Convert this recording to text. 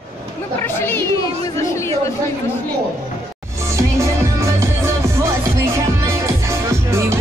Мы прошли, мы зашли, зашли, зашли. Strength in numbers is a force we can mix.